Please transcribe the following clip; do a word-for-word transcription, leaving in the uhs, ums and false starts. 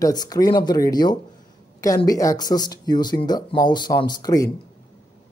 Touch screen of the radio can be accessed using the mouse on screen.